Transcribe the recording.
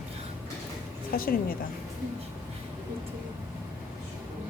사실입니다.